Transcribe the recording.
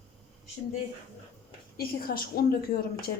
Şimdi 2 kaşık un döküyorum içeri.